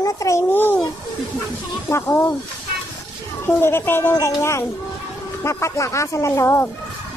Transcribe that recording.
Ano training? Nako, hindi pa pwedeng ganyan. Dapat lakasan ng loob.